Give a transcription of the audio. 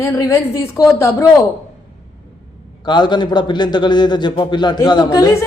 నేను revenge తీసుకోవద్దా bro? కాదు, కానీ ఇప్పుడు ఆ పిల్ల ఎంత గలీజ్ అయితే చెప్పు, ఆ పిల్ల అటు కాదా మళ్ళీ? గలీజ్.